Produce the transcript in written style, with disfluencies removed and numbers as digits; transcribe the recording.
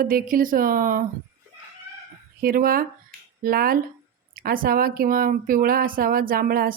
देखील हिरवा, लाल असावा किंवा पिवळा असावा, जांभळा.